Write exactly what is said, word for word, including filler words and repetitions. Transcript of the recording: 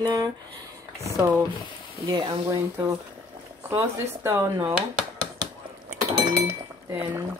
So yeah, I'm going to close this down now and then.